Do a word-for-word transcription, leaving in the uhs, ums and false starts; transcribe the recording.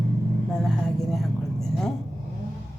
ನಾನು ಹಾಗೆಯೇ ಹಾಕ್ಕೊಳ್ತೇನೆ.